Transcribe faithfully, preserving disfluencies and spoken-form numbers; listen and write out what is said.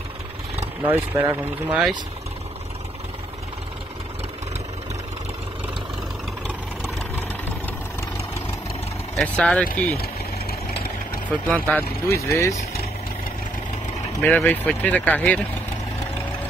Nós esperávamos mais. Essa área aqui foi plantada duas vezes. A primeira vez foi trinta carreiras.